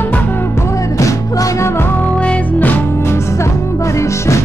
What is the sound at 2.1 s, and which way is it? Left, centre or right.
Music, centre.